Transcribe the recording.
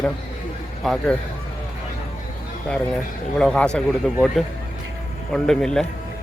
பார்க்க பாருங்க, இவ்வளோ காசை கொடுத்து போட்டு ஒன்றும் இல்லை.